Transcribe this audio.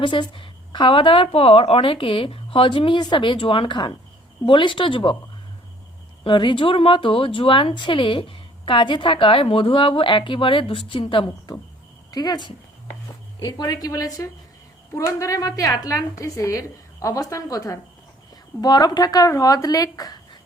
বিশেষ খাওয়া দাওয়ার পর অনেকে হজমি হিসাবে জোয়ান খান। বলিষ্ঠ যুবক রিজুর মতো জোয়ান ছেলে কাজে থাকায় মধুবাবু একেবারে দুশ্চিন্তামুক্ত। ঠিক আছে, এরপরে কি বলেছে? পুরন্দরের মতে আটলান্টিসের অবস্থান কোথায়? বরফ ঢাকা হ্রদ, লেক।